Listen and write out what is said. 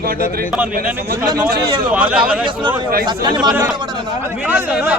నిన్న నుంచి వాళ్ళే కదా ఇప్పుడు. మీడియా.